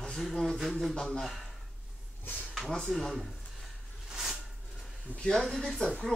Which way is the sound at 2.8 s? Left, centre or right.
Centre.